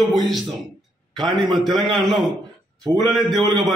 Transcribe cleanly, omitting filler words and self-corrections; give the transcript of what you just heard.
పూజిస్తాం. కానీ మన తెలంగాణలో పూలనే దేవులుగా.